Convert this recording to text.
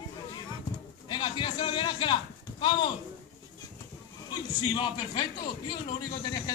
Venga, tíraselo bien, Ángela. ¡Vamos! Uy, sí, va perfecto, tío. Lo único que tenías que